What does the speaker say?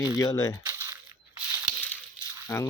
นี่เยอะเลย หาง